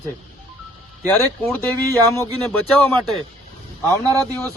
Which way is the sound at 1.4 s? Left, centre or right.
Centre.